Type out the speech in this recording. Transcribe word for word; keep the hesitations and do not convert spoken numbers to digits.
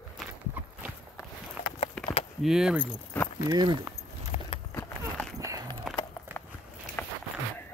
Here we go. Here we go.